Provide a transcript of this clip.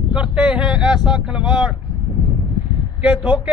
करते हैं ऐसा खिलवाड़ कि धोखे।